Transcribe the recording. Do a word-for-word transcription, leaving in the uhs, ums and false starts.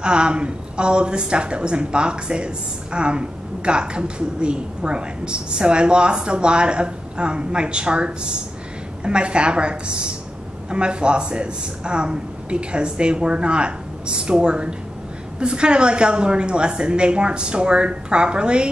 Um, all of the stuff that was in boxes um, got completely ruined. So I lost a lot of um, my charts and my fabrics and my flosses um, because they were not stored. It was kind of like a learning lesson. They weren't stored properly.